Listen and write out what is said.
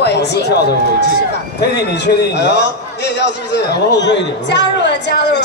跑步跳的违禁。是吧？ Teddy，你确定你要？你也要是不是？我后退一点。加入了，加入了。